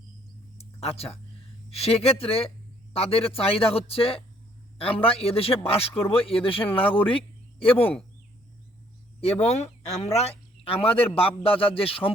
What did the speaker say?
আচ্ছা, সেক্ষেত্রে তাদের চাহিদা হচ্ছে আমরা এদেশে বাস করব, এদেশের নাগরিক, এবং আমরা আমাদের বাপদাদার যে